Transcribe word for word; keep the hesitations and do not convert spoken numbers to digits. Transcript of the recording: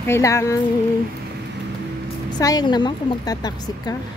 Kailangan, sayang naman kung magtataksi ka.